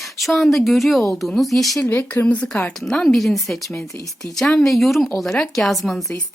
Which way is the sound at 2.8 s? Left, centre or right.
Centre.